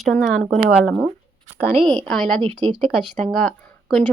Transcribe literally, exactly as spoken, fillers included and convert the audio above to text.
ఉందని అనుకునే వాళ్ళము. కానీ ఇలా దిష్టి తీస్తే ఖచ్చితంగా కొంచెం.